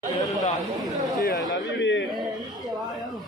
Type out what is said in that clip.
I love you.